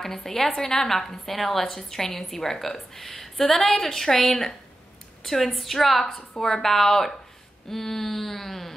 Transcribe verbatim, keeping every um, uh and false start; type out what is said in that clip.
Gonna say yes right now, I'm not gonna say no, let's just train you and see where it goes. So then I had to train to instruct for about mm,